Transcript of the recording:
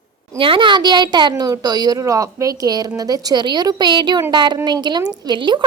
ഞാൻ ആദ്യമായിട്ടായിരുന്നു കേട്ടോ ഈ ഒരു റോപ്പ് വേ കയറുന്നത്. ചെറിയൊരു പേടി ഉണ്ടായിരുന്നെങ്കിലും വലിയ